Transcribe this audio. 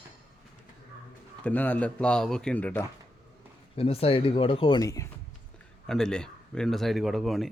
പിന്നെ നല്ല പ്ലാവൊക്കെ ഉണ്ട് കേട്ടോ. പിന്നെ സൈഡിൽ കൂടെ കോണി കണ്ടില്ലേ, വീടിന്റെ സൈഡിൽ കൂടെ കോണി.